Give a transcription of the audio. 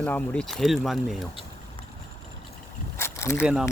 나물이 제일 많네요. 광대나무.